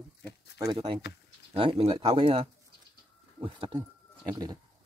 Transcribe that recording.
Quay về chỗ tay anh. Đấy, mình lại tháo cái ui, chặt thế. Em cứ để đấy.